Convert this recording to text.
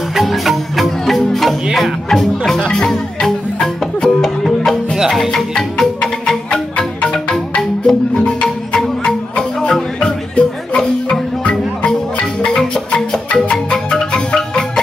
Yeah.